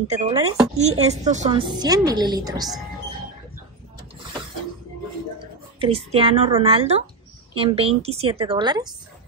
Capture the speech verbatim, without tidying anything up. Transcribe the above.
Dólares y estos son cien mililitros. Cristiano Ronaldo en veintisiete dólares.